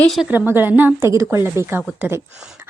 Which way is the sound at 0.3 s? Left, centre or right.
Right.